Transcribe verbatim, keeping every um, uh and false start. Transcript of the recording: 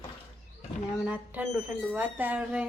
ને હમણાં ઠંડુ ઠંડુ વાતાવરણ.